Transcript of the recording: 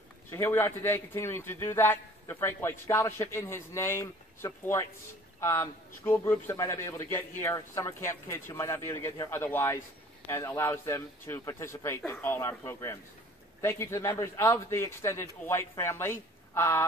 So here we are today continuing to do that. The Frank White Scholarship in his name supports school groups that might not be able to get here, summer camp kids who might not be able to get here otherwise, and allows them to participate in all our programs. Thank you to the members of the extended White family.